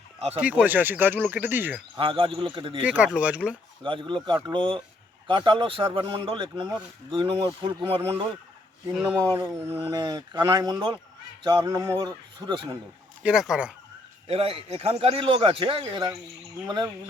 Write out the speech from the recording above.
আসার কি করেছে? আজকে গাছগুলো কেটে দিয়েছে? হ্যাঁ, গাছগুলো কেটে দিয়েছে। কে কাটলো গাছগুলো? গাছগুলো কাটালো সারবান মণ্ডল 1 নম্বর, 2 নম্বর ফুলকুমার মণ্ডল, 3 নম্বর মানে কানাই মণ্ডল, 4 নম্বর সুরেশ মণ্ডল। এরা কারা? এরা এখানকারই লোক আছে, এরা মানে।